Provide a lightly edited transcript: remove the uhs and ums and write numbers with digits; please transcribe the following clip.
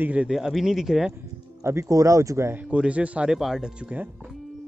दिख रहे थे, अभी नहीं दिख रहे हैं, अभी कोहरा हो चुका है, कोहरे से सारे पहाड़ ढक चुके हैं।